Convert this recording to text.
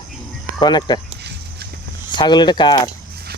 কোন একটা ছাগল এটা কার?